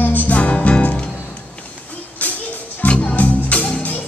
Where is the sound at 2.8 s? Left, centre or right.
Left.